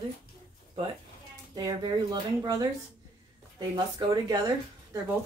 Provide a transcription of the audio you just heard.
But they are very loving brothers. They must go together. They're both